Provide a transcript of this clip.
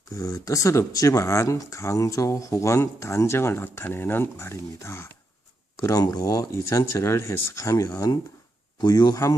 뜻은 없지만 강조 혹은 단정을 나타내는 말입니다. 그러므로 이 전체를 해석하면 부유함.